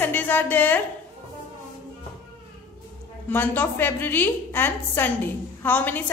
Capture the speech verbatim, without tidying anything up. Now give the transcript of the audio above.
Sundays are there? Month of February and Sunday. How many